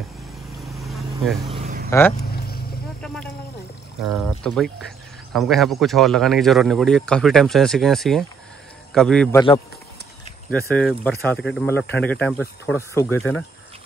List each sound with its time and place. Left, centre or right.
0.7 s vehicle: centre
1.5 s a sound: centre
1.9 s speech: centre
2.3 s boat: left
4.1 s speech: centre
10.7 s speech: centre